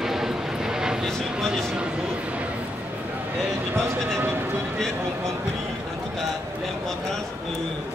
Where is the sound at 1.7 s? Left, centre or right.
Centre.